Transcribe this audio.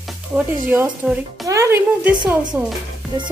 What is your story? Remove this also. This.